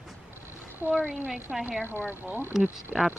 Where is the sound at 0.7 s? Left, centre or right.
Right.